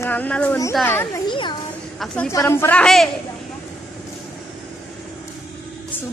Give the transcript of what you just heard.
आना तो बनता है, नहीं यार, अपनी परंपरा है।